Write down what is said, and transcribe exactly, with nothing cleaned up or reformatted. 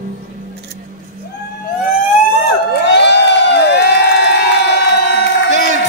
Thanks.